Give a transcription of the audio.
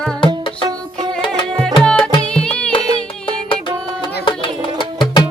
সুখের দিনগুলি।